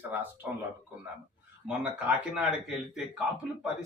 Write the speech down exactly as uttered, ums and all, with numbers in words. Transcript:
రాష్ట్రంలో అనుకున్నాను. మొన్న కాకినాడకి వెళ్తే కాపుల పరిస్థితి.